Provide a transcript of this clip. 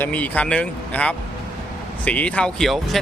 จะมีอีกคันนึงนะครับ สีเทาเขียวเช่น